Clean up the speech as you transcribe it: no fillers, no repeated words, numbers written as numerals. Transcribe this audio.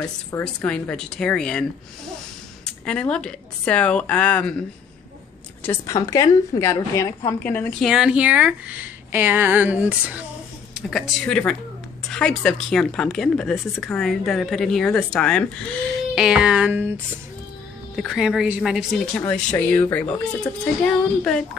Was first going vegetarian, and I loved it. So, just pumpkin. We got organic pumpkin in the can here, and I've got two different types of canned pumpkin, but this is the kind that I put in here this time. And the cranberries you might have seen, I can't really show you very well because it's upside down, but